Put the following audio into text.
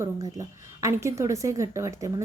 करून घातलं. आणखीन थोडंसं घट्ट वाटते म्हणून.